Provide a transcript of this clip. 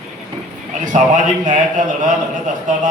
आणि सामाजिक न्यायाचा लढा लढत असताना.